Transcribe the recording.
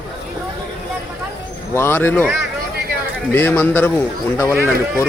వారిలో మేమందరము ఉండవాలని.